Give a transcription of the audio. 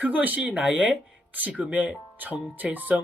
그것이 나의 지금의 정체성.